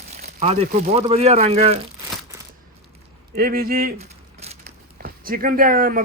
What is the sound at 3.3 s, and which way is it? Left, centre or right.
Speech, right.